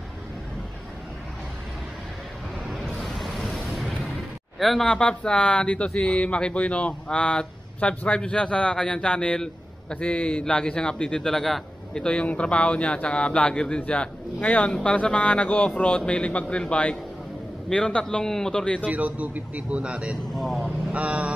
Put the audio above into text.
Ayan mga paps, dito si Makiboy, no. Subscribe niyo siya sa kanyang channel kasi lagi siyang updated talaga. Ito yung trabaho niya, tsaka vlogger din siya. Ngayon, para sa mga nag-off-road, mahilig mag-trail bike, meron tatlong motor dito. 0250 po natin. Oo.